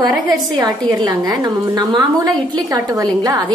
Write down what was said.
வரகரிசி ஆட்டிடலாங்க. நம்ம மாமூலா இட்லி காட்டுவோம் இல்லைங்களா, அதே.